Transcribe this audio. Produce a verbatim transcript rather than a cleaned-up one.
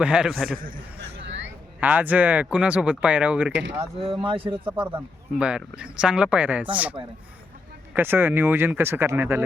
बर बर आज अं, कुणासोबत पायरा वगैरे काय? आज माळशिरसचा परधान. बर बर चांगला पायरा आहे आज. चांगला पायरा आहे. कसं नियोजन कसं करण्यात आलं?